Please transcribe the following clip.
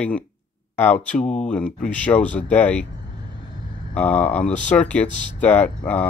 Out 2 and 3 shows a day on the circuits that